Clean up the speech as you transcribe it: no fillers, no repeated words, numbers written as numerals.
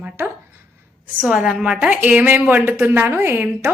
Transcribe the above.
So అదనమాట ఏమేం వండుతున్నాను ఏంటో.